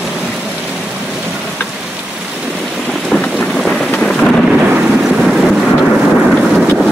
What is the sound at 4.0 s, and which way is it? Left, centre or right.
Thunder, centre.